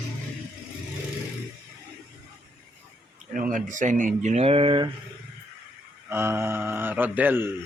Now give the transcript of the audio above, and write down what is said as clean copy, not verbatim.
Yung mga design engineer, Rodel.